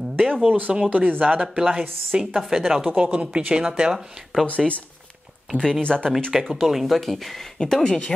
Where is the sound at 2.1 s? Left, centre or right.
Centre.